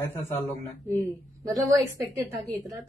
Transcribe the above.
था साल लोग ने। मतलब वो एक्सपेक्टेड था कि इतना।